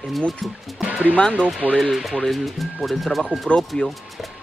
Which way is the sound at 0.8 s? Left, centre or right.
Right.